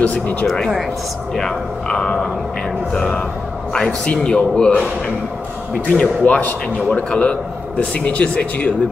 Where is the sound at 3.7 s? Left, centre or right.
Left.